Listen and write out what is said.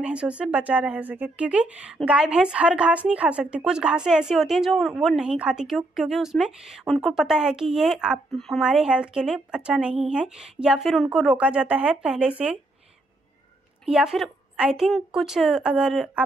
भैंसों से बचा रह सके, क्योंकि गाय भैंस हर घास नहीं खा सकती। कुछ घासें ऐसी होती हैं जो वो नहीं खाती, क्यों? क्योंकि उसमें उनको पता है कि ये आप हमारे हेल्थ के लिए अच्छा नहीं है, या फिर उनको रोका जाता है पहले से, या फिर I think कुछ अगर।